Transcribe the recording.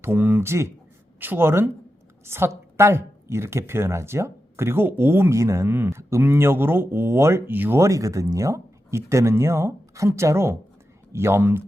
동지, 축월은 섣달 이렇게 표현하죠. 그리고 오미는 음력으로 5월, 6월이거든요. 이때는요, 한자로 염.